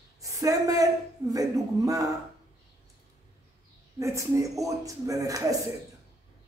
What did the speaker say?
סמל ודוגמה לצניעות ולחסד.